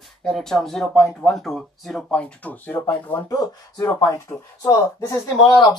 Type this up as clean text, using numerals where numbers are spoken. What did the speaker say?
Here it's on 0.1 to 0.2, 0.1 to 0.2. So this is the molar.